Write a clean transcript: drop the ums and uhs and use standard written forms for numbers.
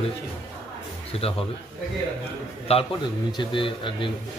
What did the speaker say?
সেটা হবে। তারপরে নিচেতে একদিন।